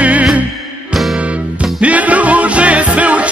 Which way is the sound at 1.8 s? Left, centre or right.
Right.